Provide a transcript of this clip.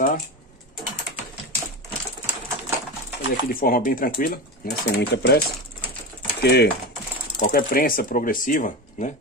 Fazer aqui de forma bem tranquila, né? Sem muita pressa, porque qualquer prensa progressiva, né?